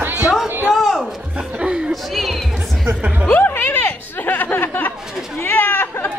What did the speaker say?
Don't go! Jeez. Woo, Hamish! Yeah!